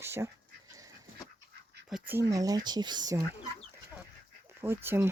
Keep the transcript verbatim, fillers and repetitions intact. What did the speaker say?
Що по цій малечі все. Потім.